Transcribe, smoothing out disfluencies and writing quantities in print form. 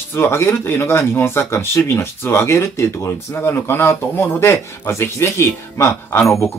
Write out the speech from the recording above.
質を上げるというのが日本サッカーの守備の質を上げるっていうところにつながるのかなと思うので、ぜひぜひ、僕